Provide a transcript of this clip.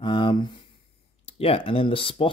Yeah, and then the spot.